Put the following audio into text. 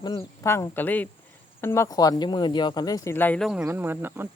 มันพังก็เลย มันมาขอนอยู่มื้อเดียวก็เลยสิไล่ลงให้มันหมดเนาะมัน